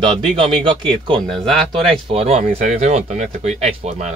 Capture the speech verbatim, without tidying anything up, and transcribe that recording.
Addig, amíg a két kondenzátor egyforma, ami szerint, hogy mondtam nektek, hogy egyformának.